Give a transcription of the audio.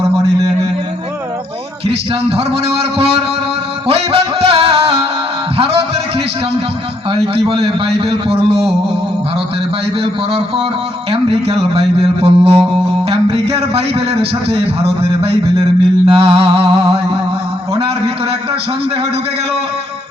ধর্ম নিলেন। খ্রিস্টান ধর্ম নেওয়ার পর ওই বান্দা ভারতের খ্রিস্টান কি বলে বাইবেল পড়লো। ভারতের বাইবেল পড়ার পর আমেরিকার বাইবেল পড়লো। আমেরিকার বাইবেলের সাথে ভারতের বাইবেলের মিল নাই। ওনার ভিতরে একটা সন্দেহ ঢুকে গেল।